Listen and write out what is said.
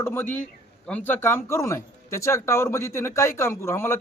मध्ये आमचं काम करू नये, त्याच्या टावरमध्ये त्याने काही काम करू आम्हाला.